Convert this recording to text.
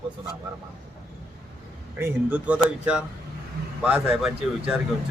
पासून आभार मानतो. आणि हिंदुत्वाचा विचार, बाळासाहेबांचे विचार घेऊन.